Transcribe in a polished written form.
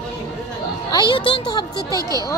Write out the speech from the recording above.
Ah, you don't have to take it.